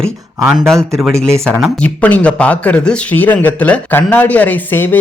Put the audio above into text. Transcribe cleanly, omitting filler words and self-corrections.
ஆண்டாள் திருவடிகளே சரணம். இப்ப நீங்க பாக்குறது ஸ்ரீரங்கத்துல கண்ணாடி அறை சேவை.